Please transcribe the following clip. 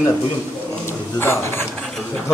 的不用，你知道。